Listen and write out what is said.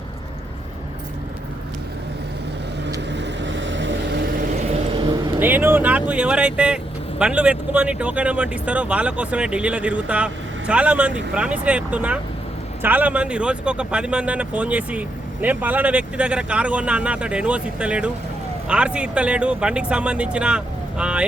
నేను నాకు ఎవరైతే బండ్లు వెతుకుమని టోకెన్ అమౌంట్ ఇస్తారో వాళ్ళ కోసమే ఢిల్లీలో తిరుగుతా. చాలామంది ప్రామిస్గా చెప్తున్నా, చాలామంది రోజుకొక 10 మంది అన్న ఫోన్ చేసి నేను పలానా వ్యక్తి దగ్గర కారు కొన్నా అన్న, అతడు ఎన్ఓసి ఇస్తలేడు, ఆర్సీ ఇస్తలేడు, బండికి సంబంధించిన.